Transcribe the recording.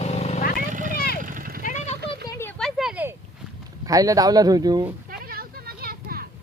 बागडे पुढे तडे नको भेंडी, बस झाले. खायला डावलाच होतो. तडे लावतो मागे असा.